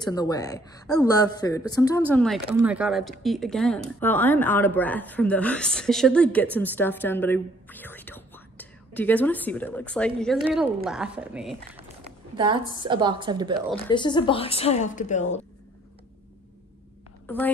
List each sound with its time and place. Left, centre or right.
0.0 s speech: centre
12.4 s a woman's voice: centre
13.8 s a woman's voice: centre